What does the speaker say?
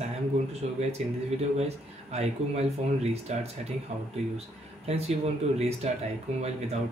I am going to show you guys in this video guys iQOO mobile phone restart setting how to use. Friends, you want to restart iQOO mobile without